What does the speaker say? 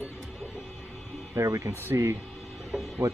There we can see what